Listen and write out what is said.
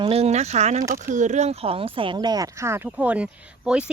หนึ่งนะคะ นั่นก็คือเรื่องของแสงแดดค่ะทุกคนโป๊ย